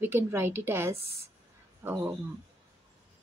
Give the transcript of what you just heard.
We can write it as